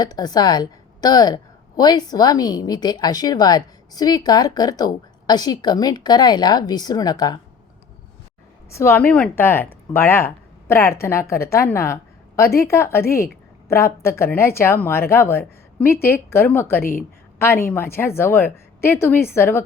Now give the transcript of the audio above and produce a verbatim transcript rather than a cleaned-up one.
असाल तर होय स्वामी, मी ते आशीर्वाद स्वीकार करतो अशी कमेंट करायला विसरू नका. स्वामी म्हणतात, बाळा, प्रार्थना करताना अधिकाधिक प्राप्त करण्याच्या मार्गावर मी ते कर्म करीन आणि माझ्याजवळ ते तुम्ही सर्व.